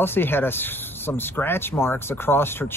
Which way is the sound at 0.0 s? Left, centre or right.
Centre.